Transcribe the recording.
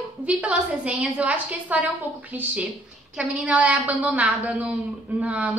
Vi pelas resenhas, eu acho que a história é um pouco clichê, que a menina ela é abandonada no